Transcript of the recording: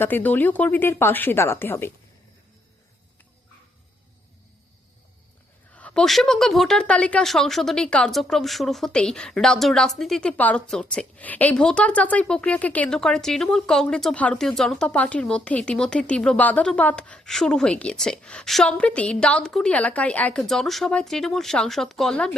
তাতে দলীয় কর্মীদের পাশে দাঁড়াতে হবে। পশ্চিমবঙ্গ ভোটার তালিকা সংশোধনী কার্যক্রম শুরু হতেই রাজ্য রাজনীতিতে পারদ চড়ছে। এই ভোটার যাচাই প্রক্রিয়াকে কেন্দ্র করে তৃণমূল কংগ্রেস ও ভারতীয় জনতা পার্টির মধ্যে ইতিমধ্যে তীব্র বাদানুবাদ শুরু হয়ে গিয়েছে। সম্প্রতি ডানকুনি এলাকায় এক জনসভায় তৃণমূল সাংসদ কল্যাণ।